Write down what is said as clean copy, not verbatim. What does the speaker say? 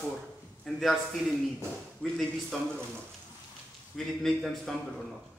And they are still in need. Will they be stumble or not? Will it make them stumble or not?